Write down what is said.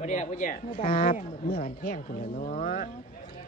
ครับ เมือบ้านแพงพุ้นละเนาะ